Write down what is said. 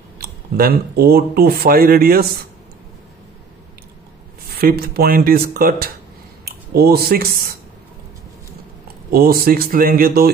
Then O to 5 radius, fifth point is cut. O6 लेंगे तो।